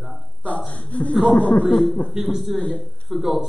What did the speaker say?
That, but probably he was doing it for God's